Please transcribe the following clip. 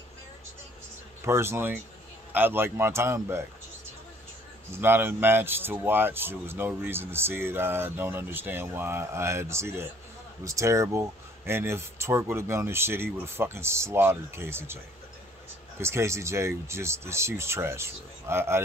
Personally, I'd like my time back. It's not a match to watch. There was no reason to see it. I don't understand why I had to see that. It was terrible. And if Twerk would have been on this shit, he would have fucking slaughtered KCJ. Because KCJ just, she was trash for real. I